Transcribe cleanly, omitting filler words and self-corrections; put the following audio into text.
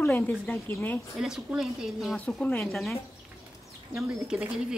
Suculenta esse daqui, né? Ele é suculento, ele é uma suculenta, né? Lembra daqui daquele.